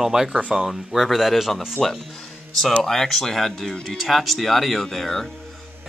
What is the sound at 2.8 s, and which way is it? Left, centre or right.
Speech, centre.